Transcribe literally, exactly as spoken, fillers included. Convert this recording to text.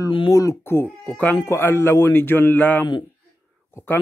Mulku, ko kanko Allah woni jon laamu, ko.